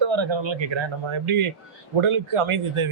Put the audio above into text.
வர காரணம்லாம் கேட்குறேன். நம்ம எப்படி உடலுக்கு அமைதி தேவை.